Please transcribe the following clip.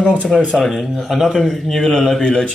Gąbce prawie wcale nie, a na tym niewiele lepiej leci.